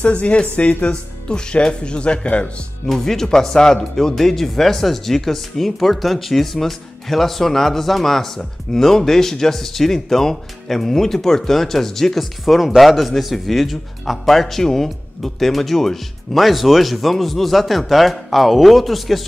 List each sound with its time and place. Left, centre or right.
0.0 s speech: left
2.9 s speech: centre